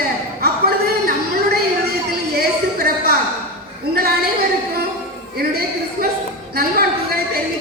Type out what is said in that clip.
அப்பொழுது நம்மளுடைய இருதயத்தில் இயேசு பிறப்பார். உங்கள் அனைவருக்கும் என்னுடைய கிறிஸ்துமஸ் நல்வாழ்த்துக்களை தெரிவித்துக்.